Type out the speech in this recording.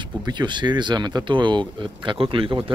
Που μπήκε ο ΣΥΡΙΖΑ μετά το κακό εκλογικό αποτέλεσμα.